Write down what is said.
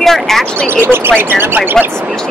We are actually able to identify what species.